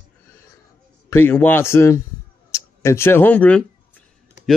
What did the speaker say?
Peyton Watson, and Chet Holmgren.